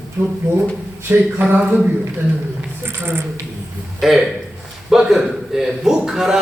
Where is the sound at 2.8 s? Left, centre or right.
Right.